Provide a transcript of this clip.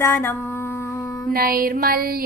नैर्मल्यं।